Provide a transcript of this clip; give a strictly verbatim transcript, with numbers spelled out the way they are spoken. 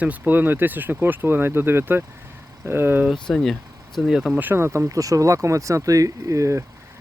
сім з половиною тисяч не коштували, навіть до дев'яти. Е, це ні. Це не є там машина, там то, що лакома ціна, то й, е,